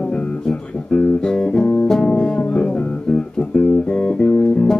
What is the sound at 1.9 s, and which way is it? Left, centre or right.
Music, centre.